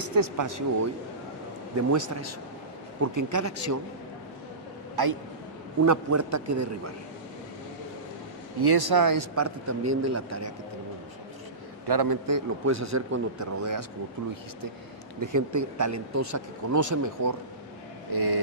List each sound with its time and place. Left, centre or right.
0.0 s speech: right
1.8 s speech: right
5.0 s a man's voice: right
8.5 s speech: right
11.9 s speech: right
15.1 s speech: right